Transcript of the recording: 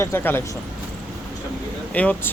একটা কালেকশন। এই হচ্ছে।